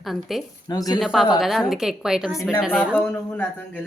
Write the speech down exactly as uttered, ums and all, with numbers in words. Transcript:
అంతే. చిన్న పాప కదా, అందుకే ఎక్కువ ఐటమ్స్ పెట్టలేదు. నువ్వు నాతో.